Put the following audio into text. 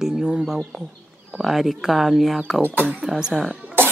Nyumba huko kwa alikaa miaka huko sasa.